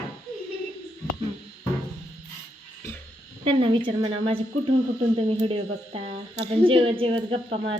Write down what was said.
त्यांना विचार म्हणा, माझे कुठून कुठून तुम्ही व्हिडिओ बघता. आपण जेवत जेवत गप्पा मार.